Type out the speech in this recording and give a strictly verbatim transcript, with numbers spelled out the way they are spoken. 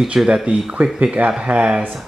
Feature that the QuickPic app has.